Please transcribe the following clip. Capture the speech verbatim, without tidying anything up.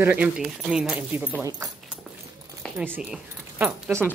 That are empty. I mean, not empty, but blank. Let me see. Oh, this one's